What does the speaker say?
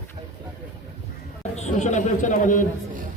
সূচনা করছেন আমাদের।